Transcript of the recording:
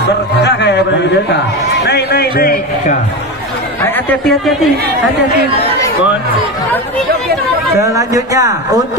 Berkah kayak Bang. Berkah. Naik, naik, naik. Berkah. Hati-hati, hati-hati, hati-hati. Bon. Selanjutnya untuk